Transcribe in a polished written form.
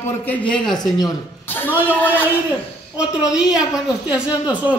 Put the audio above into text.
¿Por qué llega, señor? No, yo voy a ir otro día cuando esté haciendo sol.